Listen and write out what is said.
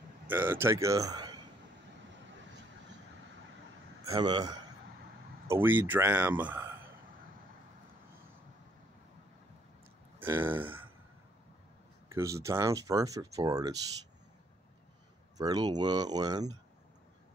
Have a wee dram. Because the time's perfect for it. It's very little wind.